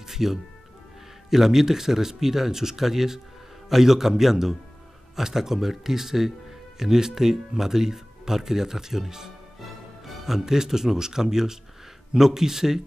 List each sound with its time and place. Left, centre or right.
0.0 s music: centre
1.3 s a man's voice: centre